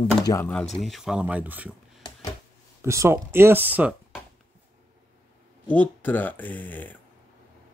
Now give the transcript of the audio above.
Um vídeo de análise, a gente fala mais do filme. Pessoal, essa outra.